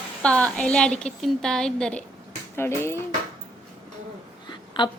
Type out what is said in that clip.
ಅಪ್ಪ ಎಲೆ ಅಡಿಕೆ ತಿಂತಾ ಇದ್ದಾರೆ ನೋಡಿ. ಅಪ್ಪ.